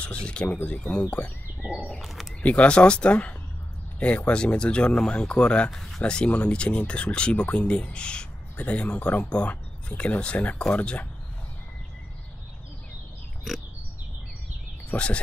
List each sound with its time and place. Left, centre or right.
0.0 s speech: centre
1.6 s a sound: centre
2.0 s speech: centre
2.4 s speech: left
5.7 s speech: centre
6.0 s speech: centre
14.9 s speech: centre